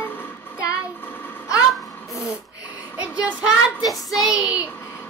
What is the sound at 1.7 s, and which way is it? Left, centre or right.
Babbling, centre.